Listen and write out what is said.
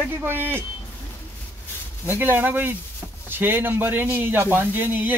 कि कोई मिगी लगना कोई 6 नंबर एह् निं जां 5 एह् निं, इ'यै।